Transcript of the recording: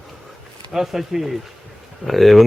А сачиєчки. Вони